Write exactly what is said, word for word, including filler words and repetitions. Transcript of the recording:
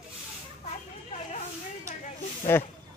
ए।